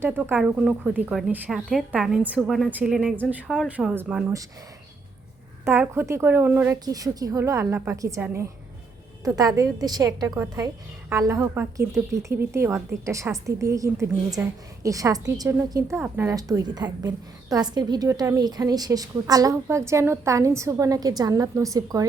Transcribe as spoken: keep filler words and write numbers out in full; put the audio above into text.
তো কারো কোনো ক্ষতি করেনি। সাথে তানিন সুবহানা ছিলেন একজন সরল সহজ মানুষ, তার ক্ষতি করে অন্যরা কি সুখী হলো আল্লাহ পাকই জানে। তো তাদের উদ্দেশ্যে একটা কথাই, আল্লাহ পাক কিন্তু পৃথিবীতেই অর্ধেকটা শাস্তি দিয়ে কিন্তু নিয়ে যায়। এই শাস্তির জন্য কিন্তু আপনারা তৈরি থাকবেন। তো আজকের ভিডিওটা আমি এখানেই শেষ করছি। আল্লাহ পাক যেন তানিন সুবহানাকে জান্নাত নসিব করে।